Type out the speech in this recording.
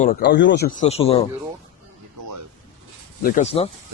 40. А огірочок це що за? Огірок Ніколаїв. Яка ціна?